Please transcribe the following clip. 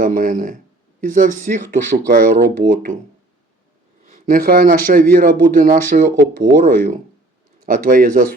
За мене і за всіх, хто шукає роботу. Нехай наша віра буде нашою опорою, а Твоє.